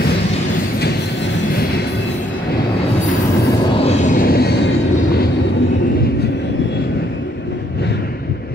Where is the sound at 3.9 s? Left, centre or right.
Left.